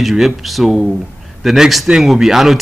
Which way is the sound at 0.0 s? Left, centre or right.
Centre.